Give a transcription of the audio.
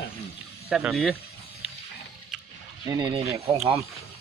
แซ่บอีหลี นี่ ของหอม